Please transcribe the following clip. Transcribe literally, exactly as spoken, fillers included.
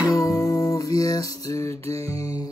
Of yesterday.